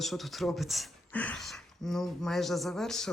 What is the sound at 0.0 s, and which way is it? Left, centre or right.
Speech, centre.